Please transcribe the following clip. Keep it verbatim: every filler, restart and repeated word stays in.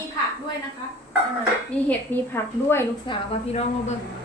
มีผักด้วยนะคะ อ่ามีเห็ดมีผักด้วยลูกสาวว่าพี่น้องมาเบิ่ง